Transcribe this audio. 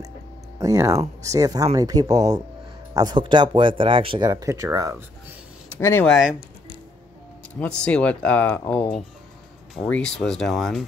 You know, see if how many people I've hooked up with that I actually got a picture of. Anyway, let's see what old Reese was doing.